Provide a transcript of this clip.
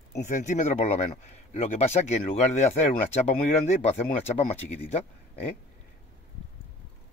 Un centímetro por lo menos. Lo que pasa es que en lugar de hacer una chapa muy grande, pues hacemos una chapa más chiquitita, ¿eh?